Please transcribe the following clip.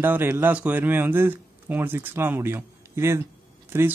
எல்லா ஸ்கொயருமே வந்து உங்களுக்கு 6லாம் முடியும். இதே 3.